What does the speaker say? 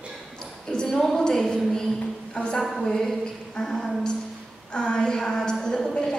It was a normal day for me. I was at work and I had a little bit of a